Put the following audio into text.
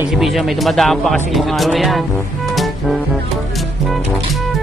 Exhibition, may dumadaan pa kasi mga ano yan.